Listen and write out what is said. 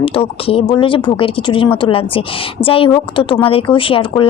তো খেয়ে বললো যে ভোগের খিচুড়ির মতো লাগছে। যাই হোক, তো তোমাদেরকেও শেয়ার করলাম।